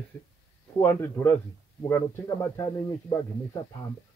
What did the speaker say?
$400 mukanotenga matani enyu echibage moisa pamba.